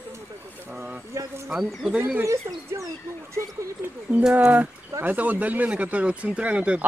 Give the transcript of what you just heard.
А это вот дольмены, которые вот центральный вот этот.